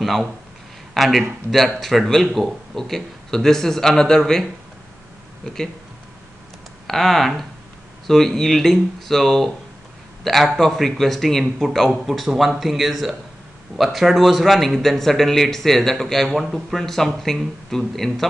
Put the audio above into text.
Now, and that thread will go. Okay, so this is another way. Okay, and so yielding, so the act of requesting input output. So one thing is, a thread was running, then suddenly it says that okay, I want to print something to in some